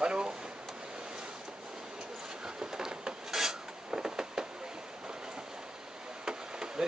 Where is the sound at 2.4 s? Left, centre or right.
Centre.